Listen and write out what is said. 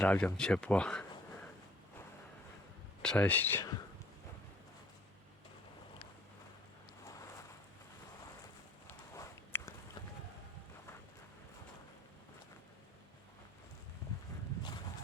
Pozdrawiam ciepło. Cześć.